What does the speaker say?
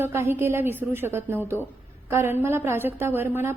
काही केल्या विसरू शकत नव्हतो, कारण मला प्राजक्तावर मना.